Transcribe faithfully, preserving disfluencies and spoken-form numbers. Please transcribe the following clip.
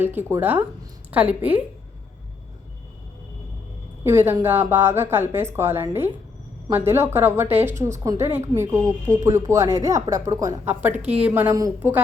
కూడా కలిపి ఈ విధంగా బాగా కలిపేసుకోవాలండి. మధ్యలో ఒక రవ్వ టేస్ట్ చూసుకుంటే నీకు మీకు ఉప్పు పులుపు అనేది అప్పుడప్పుడు కొంచెం, అప్పటికి మనం ఉప్పు.